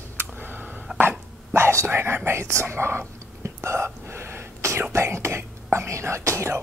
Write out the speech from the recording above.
Last night I made some uh, the keto pancake, I mean uh, keto.